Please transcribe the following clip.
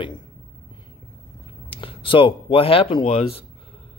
So what happened was,